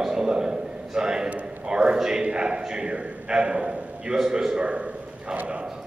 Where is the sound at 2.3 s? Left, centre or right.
Right.